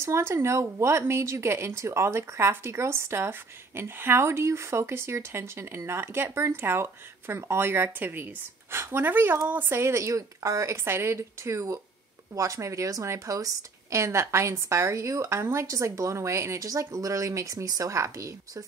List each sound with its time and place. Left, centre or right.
0.0 s a woman's voice: right